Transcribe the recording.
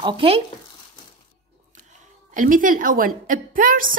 Okay، المثال الأول: a person.